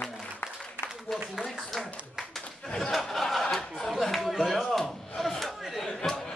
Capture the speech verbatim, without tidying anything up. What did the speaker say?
Watching X Factor. They are. On a Friday.